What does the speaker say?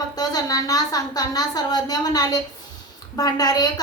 भक्तजनांना सांगताना सर्वज्ञ म्हणाले, भांडारे.